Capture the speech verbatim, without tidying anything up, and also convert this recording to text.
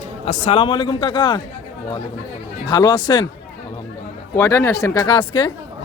আসসালামু আলাইকুম কাকা, ভালো আছেন? কয়টা নিয়ে আসছেন কাকা আজকে?